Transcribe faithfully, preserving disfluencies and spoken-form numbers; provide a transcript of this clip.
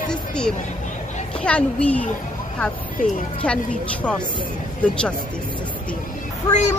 System. Can we have faith? Can we trust the justice system? Free.